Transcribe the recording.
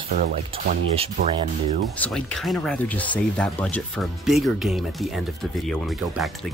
For like 20-ish brand new. So I'd kind of rather just save that budget for a bigger game at the end of the video when we go back to the